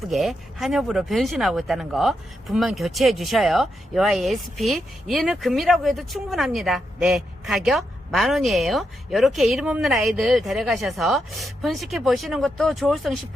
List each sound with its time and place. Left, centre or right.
0.1 s speech: centre